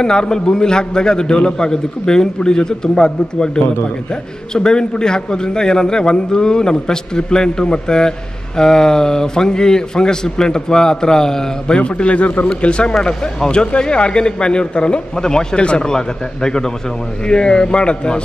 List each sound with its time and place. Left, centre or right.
0.0 s a man's voice: centre
11.9 s a man's voice: left